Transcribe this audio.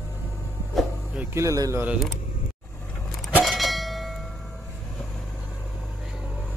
கீழே லைனில் வராரு.